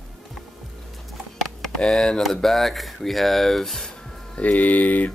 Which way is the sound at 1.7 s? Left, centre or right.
Centre.